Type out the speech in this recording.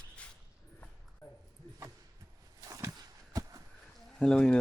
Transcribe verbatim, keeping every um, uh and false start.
നല്ല ഭംഗിയുണ്ട്.